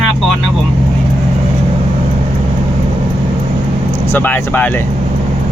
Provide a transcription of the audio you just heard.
5 ปอนด์นะผม สบายสบายเลย